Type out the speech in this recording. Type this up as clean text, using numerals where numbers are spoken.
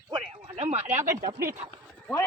ઓરે, મને માર્યા વગર જપ નહીં થાય. ઓરે.